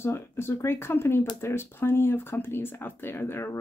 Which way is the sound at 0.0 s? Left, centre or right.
Left.